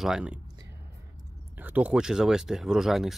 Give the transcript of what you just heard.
Хто хоче завести врожайний.